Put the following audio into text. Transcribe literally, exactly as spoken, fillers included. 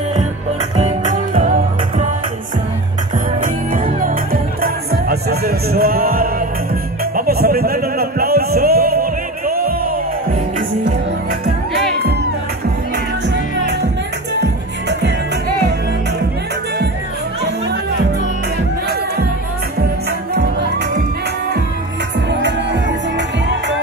Porque con otra está riendo detrás de Así sensual. Vamos a brindarle un aplauso bonito. Y si yo.